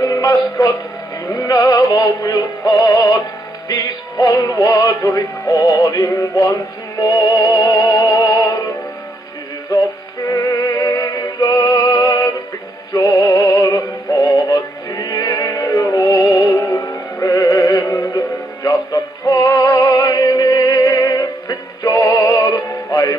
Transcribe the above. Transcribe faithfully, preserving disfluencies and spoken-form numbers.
Mascot, he never will part, these fond words recalling once more. 'Tis a faded picture of a dear old friend, just a tiny picture I.